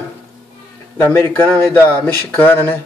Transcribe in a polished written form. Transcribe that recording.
Da americana e da mexicana, né?